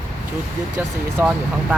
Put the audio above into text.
ชุดยึดแชสซีซ่อนอยู่ข้างใต้